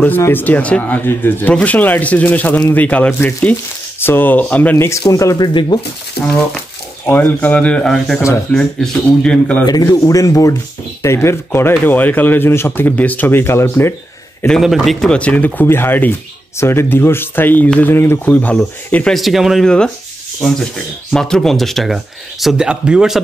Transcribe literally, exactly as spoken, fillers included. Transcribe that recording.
স্পেসটি আছে। আর্টিস্টদের জন্য। প্রফেশনাল আর্টিস্টের জন্য সাধারণত এই কালার প্লেটটি। সো আমরা নেক্সট কোন কালার প্লেট দেখবো? আমরা অয়েল কালারের আরেকটা colour plate, it's wooden colour. এটা কিন্তু উডেন বোর্ড টাইপের করা। এটা অয়েল কালারের জন্য সব থেকে বেস্ট হবে এই কালার প্লেট। এটা কিন্তু আমরা দেখতে পাচ্ছি, এটা কিন্তু খুবই হার্ডি। সো এটা দীর্ঘস্থায়ী ইউজের জন্য কিন্তু খুবই ভালো। এর প্রাইসটি কেমন আসবে দাদা? পঞ্চাশ টাকা। মাত্র পঞ্চাশ টাকা। So viewers.